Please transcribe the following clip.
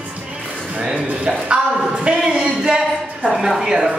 Nej, men du ska alltid kommentera.